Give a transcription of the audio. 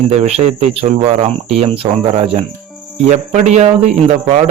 இந்த விஷயத்தை சொல்வாராம் TM Soundararajan. எப்படியாவது இந்த பாடல்.